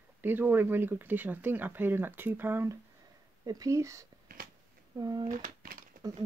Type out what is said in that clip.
These were all in really good condition. I think I paid them like £2 a piece. 5.